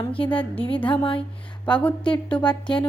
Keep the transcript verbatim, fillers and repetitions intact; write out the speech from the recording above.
സംഹിത ദ്വിവിധമായി പകുത്തിട്ടു പഥ്യനു.